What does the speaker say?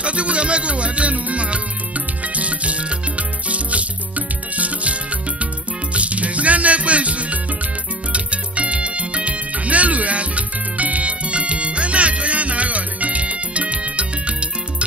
Chukwu ga-eme ka ụwa dị nụ mma o. N'ezie na ekwensu a na-elugharị wee na-achọ onye a na-aghọrị.